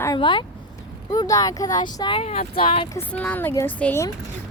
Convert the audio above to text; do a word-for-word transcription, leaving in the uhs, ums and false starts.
Var. Burada arkadaşlar, hatta arkasından da göstereyim.